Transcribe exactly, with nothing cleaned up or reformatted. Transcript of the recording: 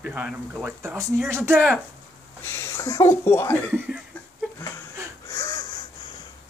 Behind him and go like, thousand years of death! Why?